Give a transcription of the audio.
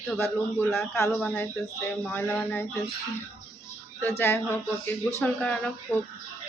বা লোমগুলা কালো বানাই ফেলছে, ময়লা বানাই ফেলছে। তো যাই হোক, ওকে গোসল করানো খুব।